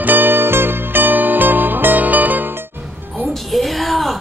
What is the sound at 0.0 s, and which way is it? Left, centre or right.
Music, right.